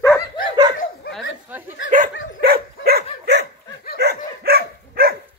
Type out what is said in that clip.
Einwandfrei.